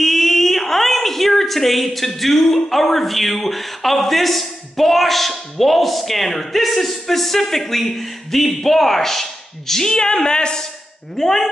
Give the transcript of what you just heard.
I'm here today to do a review of this Bosch wall scanner. This is specifically the Bosch GMS